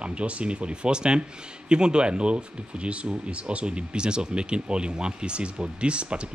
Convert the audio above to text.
I'm just seeing it for the first time, even though I know the Fujitsu is also in the business of making all-in-one pieces, but this particular